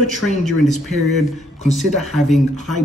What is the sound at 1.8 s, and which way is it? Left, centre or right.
Speech, centre.